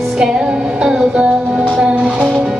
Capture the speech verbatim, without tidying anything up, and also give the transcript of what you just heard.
Sky above and